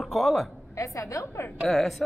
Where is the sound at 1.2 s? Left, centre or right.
Left.